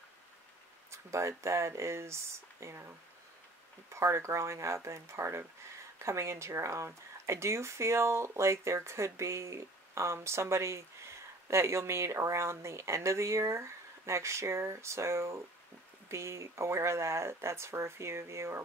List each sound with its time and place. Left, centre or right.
0.9 s speech: right
3.9 s speech: right